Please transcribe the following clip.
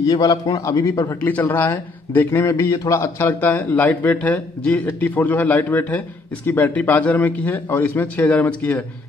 ये वाला फ़ोन अभी भी परफेक्टली चल रहा है, देखने में भी ये थोड़ा अच्छा लगता है, लाइट वेट है। G84 जो है लाइट वेट है। इसकी बैटरी 5000 mAh की है और इसमें 6000 mAh की है।